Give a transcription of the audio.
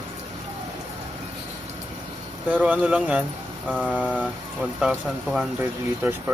Pero ano lang yan, 1,200 liters per